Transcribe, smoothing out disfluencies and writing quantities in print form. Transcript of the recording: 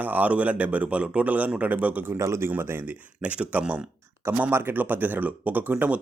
6,070 రూపాయలు. టోటల్గా 171 క్వింటాలు దిగుమతి అయింది. నెక్స్ట్ ఖమ్మం. ఖమ్మం మార్కెట్లో పత్తి ధరలు ఒక క్వింటము.